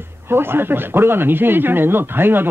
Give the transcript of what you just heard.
これがね、2001年の大河ド